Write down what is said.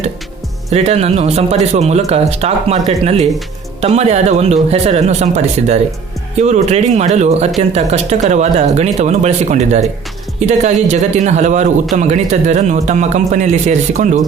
Return ಅನ್ನು ಸಂಪಾದಿಸುವ ಮೂಲಕ ಸ್ಟಾಕ್ ಮಾರ್ಕೆಟ್ನಲ್ಲಿ ತಮ್ಮದೇ ಆದ ಒಂದು ಹೆಸರನ್ನು ಸಂಪಾದಿಸಿದ್ದಾರೆ. ಇವರು ಟ್ರೇಡಿಂಗ್ ಮಾಡಲು ಅತ್ಯಂತ ಕಷ್ಟಕರವಾದ ಗಣಿತವನ್ನು ಬಳಸಿಕೊಂಡಿದ್ದಾರೆ. ಇದಕ್ಕಾಗಿ ಜಗತ್ತಿನ ಹಲವಾರು ಉತ್ತಮ ಗಣಿತಜ್ಞರನ್ನು ತಮ್ಮ ಕಂಪನಿಯಲ್ಲಿ ಸೇರಿಸಿಕೊಂಡು.